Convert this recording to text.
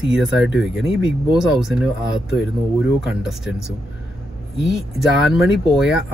serious ആയിട്ട് ചോദിക്കുകയാണ്, ഈ ബിഗ് ബോസ് ഹൗസിന് അകത്ത് വരുന്ന ഓരോ കണ്ടസ്റ്റൻസും ഈ ജാൻമണി പോയ